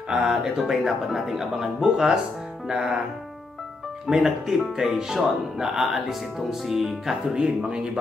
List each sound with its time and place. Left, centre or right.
0.2 s speech: centre
0.8 s speech: centre
4.1 s speech: centre
7.3 s speech: right